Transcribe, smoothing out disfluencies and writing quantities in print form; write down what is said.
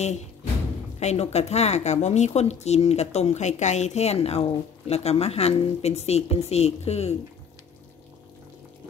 ไข่นกกระทาก็บ่มีคนกินก็ต้มไข่ไก่แทนเอา แล้วก็มาหั่นเป็นซีกเป็นซีกคือ